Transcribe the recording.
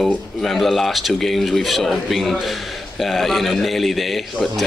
Remember the last two games we've sort of been, nearly there, but.